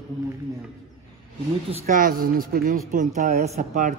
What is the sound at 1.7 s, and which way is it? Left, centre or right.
A man's voice, right.